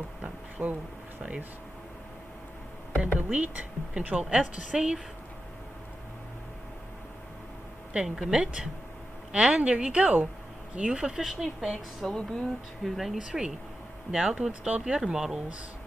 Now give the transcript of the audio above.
Not flow size. Then delete, Control S to save. Then commit. And there you go. You've officially fixed Solubu 293. Now to install the other models.